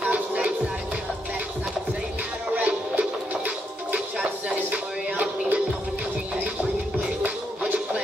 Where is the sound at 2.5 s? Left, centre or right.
Right.